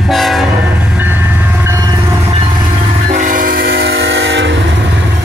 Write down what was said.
(no speech)